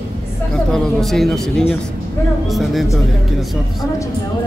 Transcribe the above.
Están todos los vecinos y niños están dentro de aquí nosotros.